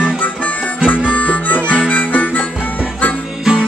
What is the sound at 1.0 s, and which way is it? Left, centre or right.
Harmonica, left.